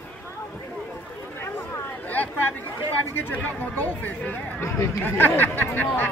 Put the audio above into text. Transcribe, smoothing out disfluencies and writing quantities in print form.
Yeah, you probably get you a couple more goldfish for that.